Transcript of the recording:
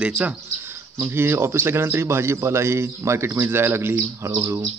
द्यायचा. मग ही ऑफिसला गेल्यानंतर ही भाजीपाला ही मार्केटमध्ये जायला लागली हळूहळू.